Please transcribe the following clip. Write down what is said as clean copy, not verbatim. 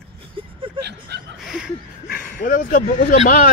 उसका माँ।